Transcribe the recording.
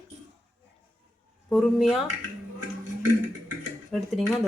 பொறுமையாக எடுத்துட்டிங்கன்னா அந்த.